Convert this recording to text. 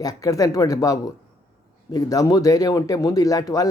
ఎక్కడ తింటువంటి బాబు, మీకు దమ్ము ధైర్యం ఉంటే ముందు ఇలాంటి వాళ్ళని.